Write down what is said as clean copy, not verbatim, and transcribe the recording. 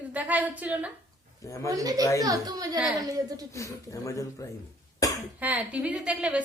কিন্তু দেখাই হচ্ছিল না। অ্যামাজন প্রাইমে। অত মজা লাগে না যতটা টিভিতে। Amazon prime. হ্যাঁ, টিভিতে দেখলে বেশি।